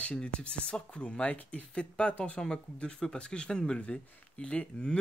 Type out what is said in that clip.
Chaîne YouTube, c'est Soiscool Mec et faites pas attention à ma coupe de cheveux parce que je viens de me lever. Il est